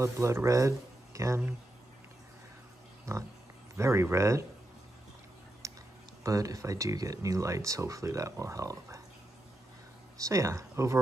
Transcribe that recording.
Blood red, again, not very red, but if I do get new lights, hopefully that will help. So yeah, overall.